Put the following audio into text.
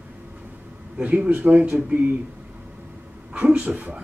That he was going to be crucified.